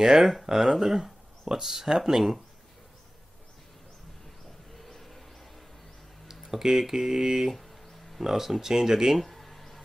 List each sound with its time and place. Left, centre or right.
0.0 s speech: centre
4.7 s train: centre
6.6 s speech: centre
9.2 s a sound: centre